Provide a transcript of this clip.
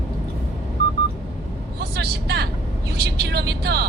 호솔 식당 60km.